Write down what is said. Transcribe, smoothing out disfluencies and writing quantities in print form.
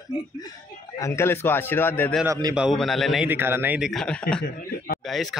Uncle इसको आशीर्वाद दे दे और अपनी बहू बना ले। नहीं दिखा रहा, नहीं दिखा रहा। गाइस।